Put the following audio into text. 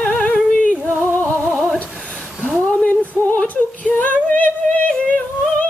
Chariot, coming for to carry me.